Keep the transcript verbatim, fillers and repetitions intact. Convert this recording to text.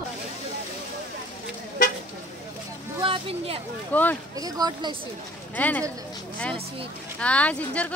દુઆ આપીને ગયા. કોણ? કે God bless you. હે ને? હે ને? હા, જિંજર.